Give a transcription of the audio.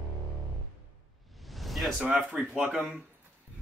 Yeah, so after we pluck them,